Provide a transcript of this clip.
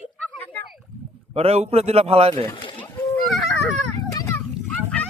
ওরে উপরে দিলা ফালাই দে।